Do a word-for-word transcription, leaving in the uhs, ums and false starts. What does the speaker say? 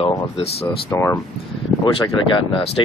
Of this uh, storm. I wish I could have gotten a state.